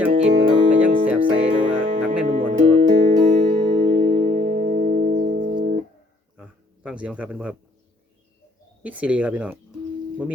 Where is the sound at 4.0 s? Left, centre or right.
Right.